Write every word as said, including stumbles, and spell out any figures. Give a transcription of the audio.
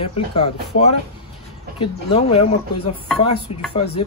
Aplicado. Fora que não é uma coisa fácil de fazer.